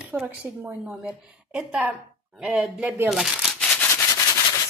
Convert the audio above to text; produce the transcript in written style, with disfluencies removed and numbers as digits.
47 номер. Это для белок.